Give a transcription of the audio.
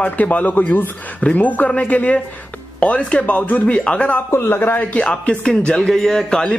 Part के बालों को यूज रिमूव करने के लिए। और इसके बावजूद भी अगर आपको लग रहा है कि आपकी स्किन जल गई है, काली